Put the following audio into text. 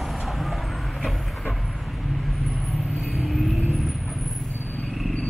(no speech)